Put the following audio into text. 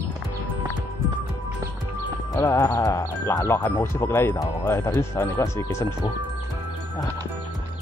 好啦，嗱，落係咪好舒服咧？呢度我哋頭先上嚟嗰陣時幾辛苦。啊。